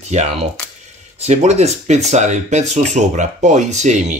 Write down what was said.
Se volete spezzare il pezzo sopra, poi i semi.